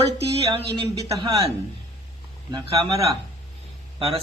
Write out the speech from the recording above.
40 ang inimbitahan ng Kamara para